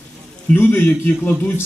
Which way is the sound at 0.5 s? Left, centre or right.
Left.